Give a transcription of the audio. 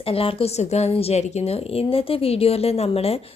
എല്ലാവർക്കും സുഖമാണെന്ന് വിചാരിക്കുന്നു. ഇന്നത്തെ വീഡിയോയിൽ നമ്മൾ